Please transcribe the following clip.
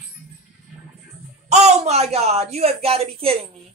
Oh my god, you have got to be kidding me.